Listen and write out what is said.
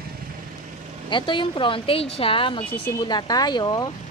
Ito yung frontage ha. Magsisimula tayo.